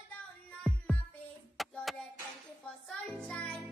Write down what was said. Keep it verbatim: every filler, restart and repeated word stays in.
Down on my face, Lord, I thank you for sunshine.